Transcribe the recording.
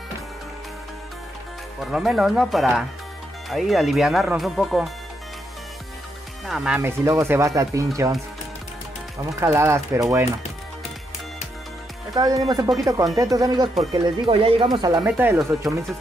Por lo menos, ¿no? Para ahí alivianarnos un poco. No mames, y luego se va hasta el pinche 11. Vamos jaladas, pero bueno. Esta vez venimos un poquito contentos, amigos, porque les digo, ya llegamos a la meta de los 8000.